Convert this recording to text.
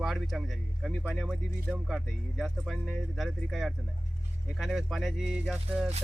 वाढ बी चांगली झाली. कमी पाण्यामध्ये बी दम काढते. जास्त पाणी नाही झालं तरी काही अडचण नाही. एखाद्या वेळेस पाण्याची जास्त.